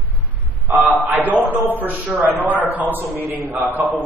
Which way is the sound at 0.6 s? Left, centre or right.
Right.